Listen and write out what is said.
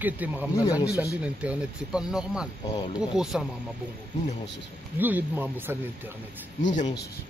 Te, makambo nalandi landi na internet, c'est pas normal. Oh, po kosala makambo bongo. Nini yango susu? Yo oyebi makambo osali na internet. Nini yango susu?